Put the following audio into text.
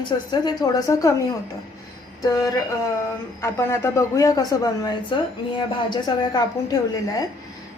असतं ते थोडंसं कमी होतं. तर आपण आता बघूया कसं बनवायचं. मी या भाज्या सगळ्या कापून ठेवलेल्या आहेत.